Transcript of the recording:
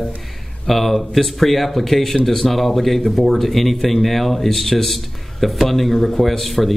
This pre-application does not obligate the board to anything now. It's just the funding request for the